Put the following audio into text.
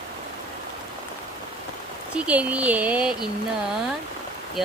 지게 위에 있는.